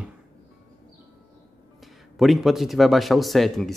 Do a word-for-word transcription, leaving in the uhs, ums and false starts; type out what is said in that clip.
Por enquanto a gente vai baixar o settings.